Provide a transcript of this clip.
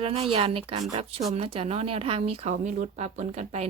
ารณญาณในการรับชมนะจ๊ะเนาะแนวทางมีเขามีหลุดปะปนกันไป